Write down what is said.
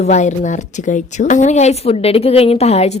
വയറ് നിറച്ച് കഴിച്ചു. അങ്ങനെ ഗൈസ് ഫുഡ് അടിക്ക് കഴിഞ്ഞ് താഴ്ച.